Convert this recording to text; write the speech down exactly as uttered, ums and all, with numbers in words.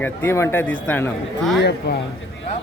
తీయమంటే తీస్తాను. తీయప్ప.